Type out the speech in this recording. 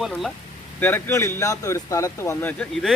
പോലുള്ള തിരക്കുകളില്ലാത്ത ഒരു സ്ഥലത്ത് വന്നു വെച്ചാൽ ഇതേ.